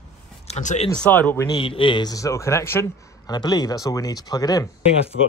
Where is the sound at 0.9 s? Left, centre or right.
Centre.